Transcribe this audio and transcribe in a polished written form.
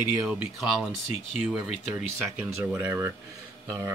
Radio will be calling CQ every 30 seconds or whatever, or